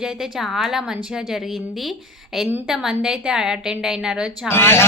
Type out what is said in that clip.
అయితే చాలా మంచిగా జరిగింది. ఎంతమంది అయితే అటెండ్ అయినారో చాలా.